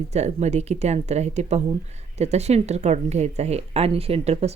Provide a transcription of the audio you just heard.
मध्ये किती अंतर आहे ते पाहून त्याचा सेंटर काढून घ्यायचा आहे आणि सेंटरपासून.